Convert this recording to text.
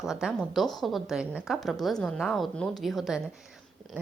Кладемо до холодильника приблизно на 1-2 години.